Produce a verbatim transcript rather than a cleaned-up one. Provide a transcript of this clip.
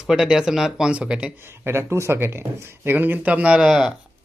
এটা দেওয়া আছে আপনার ওয়ান সকেটে, এটা টু সকেটে। এখন কিন্তু আপনার।